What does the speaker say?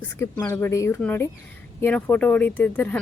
Skip ಮಾಡಬೇಡಿ. ಇವ್ರು ನೋಡಿ, ಏನೋ ಫೋಟೋ ಹೊಡಿತಿದ್ದಾರೆ.